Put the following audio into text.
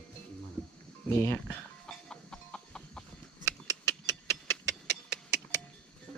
นี่ฮะ